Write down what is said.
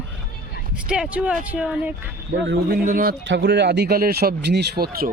Statue আছে অনেক। রবীন্দ্রনাথ ঠাকুরের আদিকালের সব জিনিসপত্র।